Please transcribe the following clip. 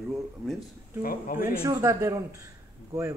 Means? To ensure that they don't go away.